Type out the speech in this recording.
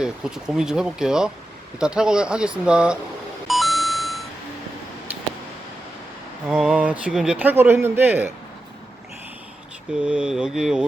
그것 좀 고민 좀 해볼게요. 일단 탈거하겠습니다. 지금 이제 탈거를 했는데 지금 여기.